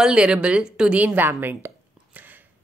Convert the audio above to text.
Vulnerable to the environment.